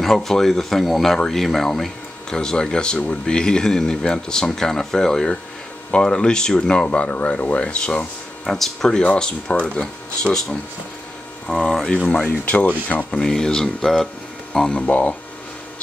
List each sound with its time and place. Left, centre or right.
0.0 s speech: centre
9.0 s speech: left
11.4 s speech: centre
12.3 s speech: left
13.1 s speech: centre
14.9 s speech: left